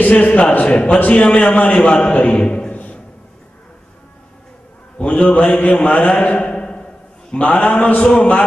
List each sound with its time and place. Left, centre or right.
0.0 s a man's voice: left
4.9 s a man's voice: left
6.4 s mantra: left
8.1 s a man's voice: left